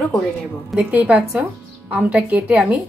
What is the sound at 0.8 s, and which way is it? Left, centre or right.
A woman's voice, centre.